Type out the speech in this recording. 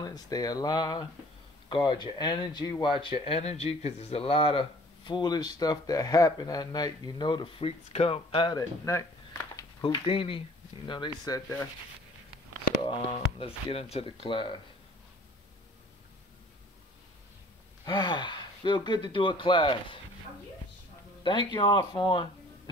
Stay alive. Guard your energy. Watch your energy, because there's a lot of foolish stuff that happen at night. You know the freaks come out at night. Houdini, you know they said that. So let's get into the class. Feel good to do a class. Thank you, Aunt Fawn.